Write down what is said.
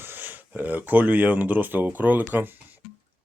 Колю я надрослого кролика.